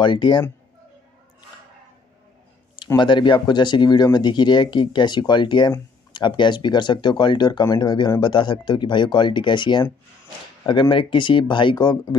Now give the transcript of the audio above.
Quality है। Mother भी आपको जैसे कि वीडियो में दिख ही रही है कि कैसी क्वालिटी है, आप गैस भी कर सकते हो क्वालिटी और कमेंट में भी हमें बता सकते हो कि भाई क्वालिटी कैसी है। अगर मेरे किसी भाई को।